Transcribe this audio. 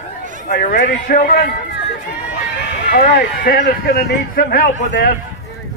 Are you ready, children? All right, Santa's going to need some help with this.